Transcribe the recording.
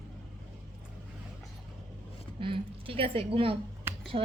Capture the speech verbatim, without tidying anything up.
হুম, ঠিক আছে, ঘুমাও।